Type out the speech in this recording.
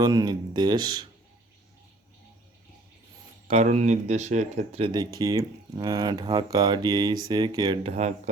নির্দেশ। কারণ নির্দেশের ক্ষেত্রে দেখি ঢাকা, DHAK Dhaka.